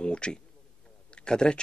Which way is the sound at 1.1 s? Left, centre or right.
Left.